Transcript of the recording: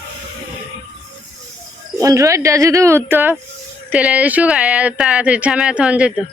রোদটা যদি উঠতো তাহলে শুকায় তাড়াতাড়ি ঠামে তখন যেত।